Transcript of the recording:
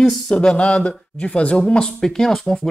Danada de fazer algumas pequenas configurações.